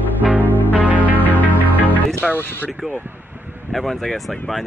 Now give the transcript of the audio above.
These fireworks are pretty cool. Everyone's, I guess, like buying